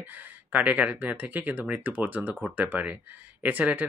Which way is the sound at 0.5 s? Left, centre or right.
Right.